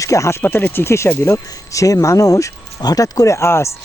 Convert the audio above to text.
হাসপাতালে চিকিৎসা দিল, সে মানুষ হঠাৎ করে আজ।